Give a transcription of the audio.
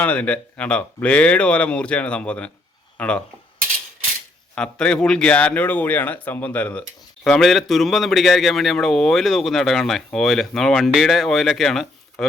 ഇതിന്റെ കണ്ടോ, ബ്ലേഡ് പോലെ മൂർച്ചയാണ് സംഭവത്തിന്. കണ്ടോ, അത്രയും ഫുൾ ഗ്യാരണ്ടിയോട് കൂടിയാണ് സംഭവം തരുന്നത്. അപ്പോൾ നമ്മളിതിൽ തുരുമ്പൊന്നും പിടിക്കാതിരിക്കാൻ വേണ്ടി നമ്മുടെ ഓയിൽ നോക്കുന്ന കേട്ടോ കാണണേ. ഓയിൽ നമ്മുടെ വണ്ടിയുടെ ഓയിലൊക്കെയാണ്. അതുപോലെ.